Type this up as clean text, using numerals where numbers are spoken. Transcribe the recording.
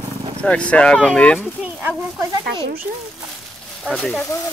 Será que isso é água mesmo? Tem alguma coisa aqui. Tá com jeito. Cadê?